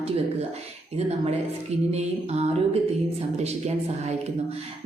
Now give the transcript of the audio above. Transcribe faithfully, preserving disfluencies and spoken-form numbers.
വെക്കുക. ഇത് നമ്മുടെ സ്കിന്നിനെയും ആരോഗ്യത്തെയും സംരക്ഷിക്കാൻ സഹായിക്കുന്നു.